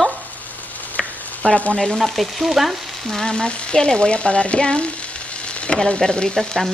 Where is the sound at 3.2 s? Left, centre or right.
Centre.